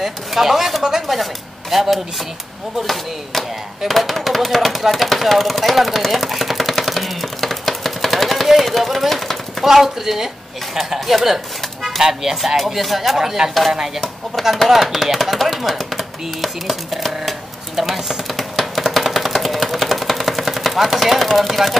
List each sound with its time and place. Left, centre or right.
0.0 s a man's voice: centre
9.1 s a sound: centre
9.7 s a man's voice: centre
11.2 s a sound: centre
12.0 s a man's voice: centre
13.2 s a man's voice: centre
14.7 s speech: centre
18.3 s a sound: centre
21.4 s speech: centre